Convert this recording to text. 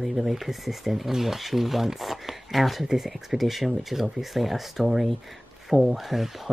Really persistent in what she wants out of this expedition, which is obviously a story for her.